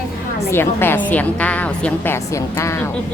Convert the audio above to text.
เสียง8เสียง9เสียง8เสียง9